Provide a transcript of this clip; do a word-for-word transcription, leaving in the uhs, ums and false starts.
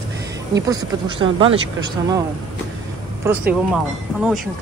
Не просто потому, что она баночка, что оно просто его мало. Оно очень